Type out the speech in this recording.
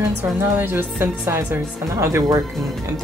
Our knowledge with synthesizers and how they work and